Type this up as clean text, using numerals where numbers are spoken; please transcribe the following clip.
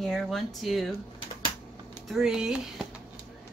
Here, 1, 2, 3.